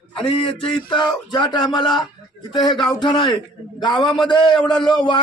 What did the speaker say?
आणि याच्या इथं ज्या टायमाला इथं हे गावठाण आहे, गावामध्ये एवढा वाघ.